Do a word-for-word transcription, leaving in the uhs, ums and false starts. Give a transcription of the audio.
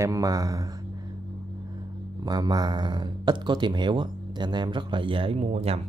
Em mà mà mà ít có tìm hiểu á, thì anh em rất là dễ mua nhầm.